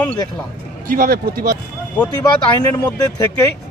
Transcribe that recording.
দেখলাম। কিভাবে প্রতিবাদ? প্রতিবাদ আইনের মধ্যে থেকেই।